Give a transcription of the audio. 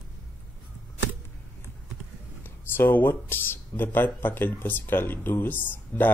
So what the pipe package basically does